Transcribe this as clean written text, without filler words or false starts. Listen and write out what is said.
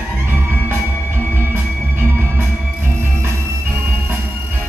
(no speech)